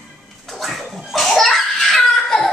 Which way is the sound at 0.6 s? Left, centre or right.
Centre.